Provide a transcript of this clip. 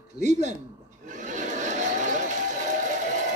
Cleveland.